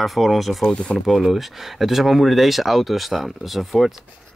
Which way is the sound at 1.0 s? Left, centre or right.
Centre.